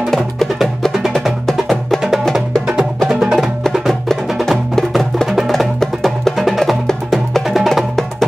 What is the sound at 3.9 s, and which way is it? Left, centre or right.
Music, centre.